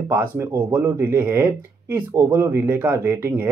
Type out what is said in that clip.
पास में overload relay है, इस ओवरलोड रिले का रेटिंग है।